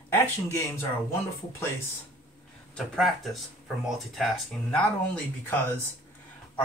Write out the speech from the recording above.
Action games are a wonderful place to practice for multitasking, not only because